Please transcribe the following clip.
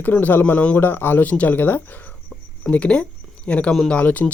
రెండు సార్లు మనం కూడా ఆలోచించాలి కదా, అందుకనే వెనక ముందు ఆలోచించి.